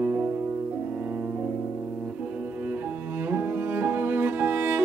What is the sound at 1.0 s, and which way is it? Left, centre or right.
Music, right.